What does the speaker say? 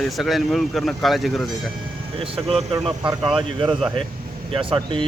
हे सगळ्यांनी मिळून करणं काळाची गरज आहे का? हे सगळं करणं फार काळाची गरज आहे. त्यासाठी.